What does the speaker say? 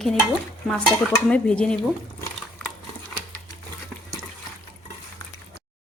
নিব। মাছটাকে প্রথমে ভেজে নিব।